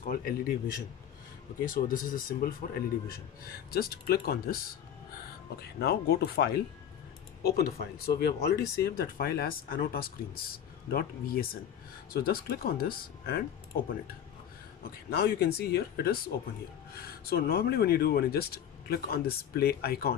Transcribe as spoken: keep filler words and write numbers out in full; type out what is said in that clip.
Called L E D Vision. Okay, so this is the symbol for L E D Vision. Just click on this. Okay, now go to file, open the file. So we have already saved that file as anota screens dot V S N. So just click on this and open it. Okay, now you can see here it is open here. So normally when you do, when you just click on this play icon,